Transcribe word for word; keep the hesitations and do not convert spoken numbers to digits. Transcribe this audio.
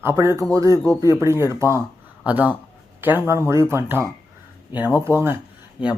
அப்படி இருக்கும்போது கோபி எப்படி இங்கே இருப்பான்? அதான் கிளம்பலான்னு முடிவு பண்ணிட்டான். என்னமோ போங்க, என்.